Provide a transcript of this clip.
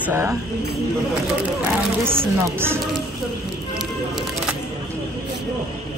And this nut.